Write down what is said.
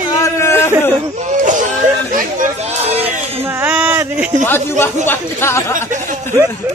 Mari. Baju baru banyak.